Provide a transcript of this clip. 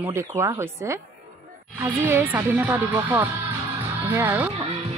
দেখুওৱা হৈছে। আজি এই স্বাধীনতা দিৱসত সেয়া আৰু।